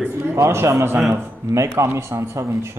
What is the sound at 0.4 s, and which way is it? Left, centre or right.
A man's voice, right.